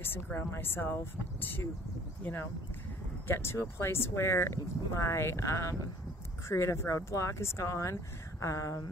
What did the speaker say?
And ground myself to, get to a place where my creative roadblock is gone.